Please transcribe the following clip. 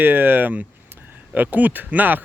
Кут.